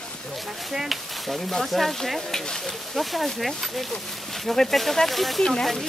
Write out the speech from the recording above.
Marcel. Salut, Marcel. Sois sage, hein. Sois sage, hein. Je répéterai à Christine, hein.